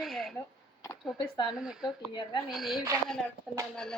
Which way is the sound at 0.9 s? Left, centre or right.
Centre.